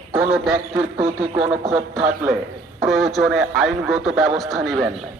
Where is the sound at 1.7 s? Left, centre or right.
Centre.